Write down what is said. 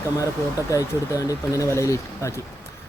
ചെക്കന്മാരെ photo ഒക്കെ അയച്ചു കൊടുത്താണ്ട് ഈ പെണ്ണിനെ വലയിൽ ആക്കി.